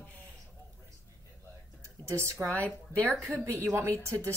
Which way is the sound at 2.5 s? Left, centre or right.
Left.